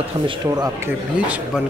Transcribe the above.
हम स्टोर आपके बीच बन।